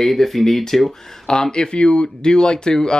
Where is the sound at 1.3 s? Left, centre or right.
Left.